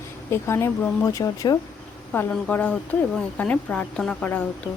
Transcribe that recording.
এখানে ব্রহ্মচর্য পালন করা হতো এবং এখানে প্রার্থনা করা হতো।